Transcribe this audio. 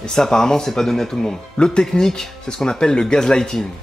Et ça, apparemment, c'est pas donné à tout le monde. L'autre technique, c'est ce qu'on appelle le gaslighting.